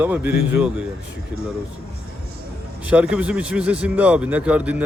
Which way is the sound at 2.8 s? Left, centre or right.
Centre.